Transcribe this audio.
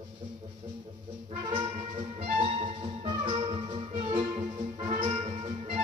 (no speech)